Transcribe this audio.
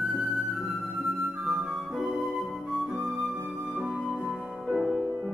(no speech)